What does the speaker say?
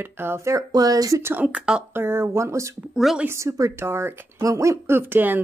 There was two-tone color. One was really super dark. When we moved in,